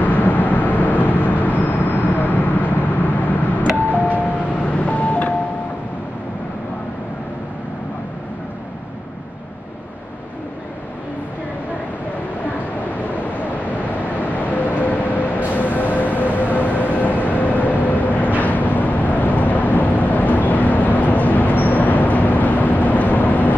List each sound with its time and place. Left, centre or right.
0.0 s vehicle: left
14.2 s vehicle: left